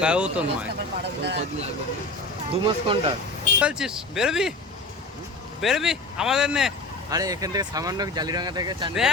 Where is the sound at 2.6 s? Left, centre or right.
Right.